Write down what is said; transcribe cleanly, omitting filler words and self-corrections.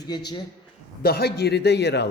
Süzgeci daha geride yer.